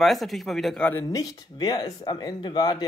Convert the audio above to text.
Weiß natürlich mal wieder gerade nicht, wer es am Ende war, der